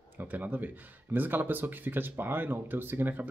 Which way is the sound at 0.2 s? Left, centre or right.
Right.